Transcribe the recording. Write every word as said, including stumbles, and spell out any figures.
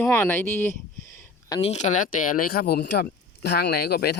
ห้อไหนดี อันนี้ก็แล้วแต่เลยครับผมชอบทางไหนก็ไป